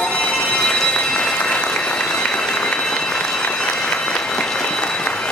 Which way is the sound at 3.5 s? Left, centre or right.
Centre.